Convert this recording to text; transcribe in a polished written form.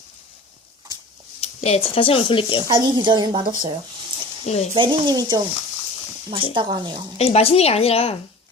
네, 자, 다시 한번 돌릴게요. 아니, 그 전에는 맛없어요. 네. 매니님이 좀 맛있다고 하네요. 아니, 맛있는 게 아니라.